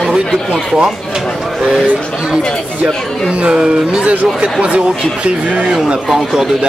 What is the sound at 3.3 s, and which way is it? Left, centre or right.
Speech, right.